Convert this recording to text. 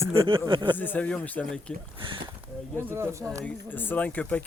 Bizi seviyormuş demek ki. Gerçekten ısıran köpek.